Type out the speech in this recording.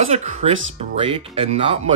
Has a crisp break and not much.